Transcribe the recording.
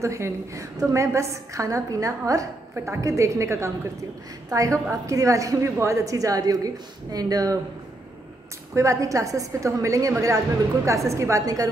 तो है नहीं, तो मैं बस खाना पीना और पटाखे देखने का काम करती हूँ। तो I hope आपकी दिवाली भी बहुत अच्छी जा रही होगी। एंड कोई बात नहीं, क्लासेस पे तो हम मिलेंगे, मगर आज मैं बिल्कुल क्लासेस की बात नहीं करूँगी।